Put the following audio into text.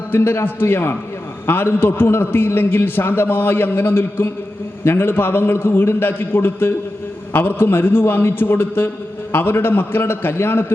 രാഷ്ട്രീയമാണ്. ആരും തൊട്ടുണർത്തിയില്ലെങ്കിൽ ശാന്തമായി അങ്ങനെ നിൽക്കും. ഞങ്ങൾ പാവങ്ങൾക്ക് വീടുണ്ടാക്കി കൊടുത്ത്, അവർക്ക് മരുന്ന് വാങ്ങിച്ചു കൊടുത്ത്, അവരുടെ മക്കളുടെ കല്യാണത്തിന്.